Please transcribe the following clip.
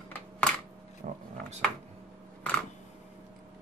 Oh, wrong side.